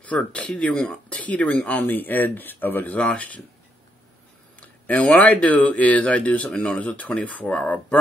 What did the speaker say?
Sort of teetering on the edge of exhaustion. And what I do is I do something known as a 24-hour burn.